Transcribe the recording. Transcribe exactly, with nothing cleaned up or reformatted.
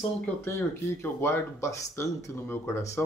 Que eu tenho aqui, que eu guardo bastante no meu coração.